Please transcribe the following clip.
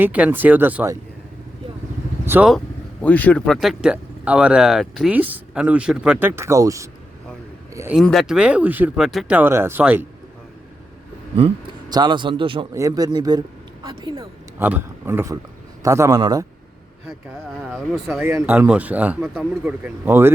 Can save the soil. So we should protect our trees and we should protect cows. In that way we should protect our soil. చాలా సంతోషం. ఏం పేరు నీ పేరు? అభినవ్. అబ్బా, wonderful. తాత మనోడా? Almost అలాగే. ఆల్మోస్ట్. మా తమ్ముడు కొడుకు అండి. ఓ, వెరీ.